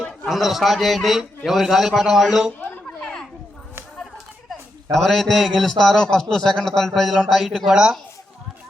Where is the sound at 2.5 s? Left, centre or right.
Left.